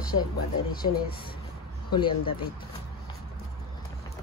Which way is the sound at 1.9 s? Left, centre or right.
Centre.